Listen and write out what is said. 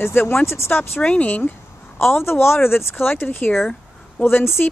Is that once it stops raining, all of the water that's collected here will then seep